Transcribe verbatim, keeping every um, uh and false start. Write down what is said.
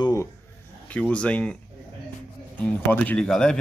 Que usa em, em roda de liga leve.